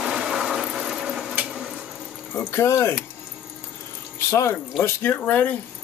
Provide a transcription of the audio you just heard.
Okay, so let's get ready.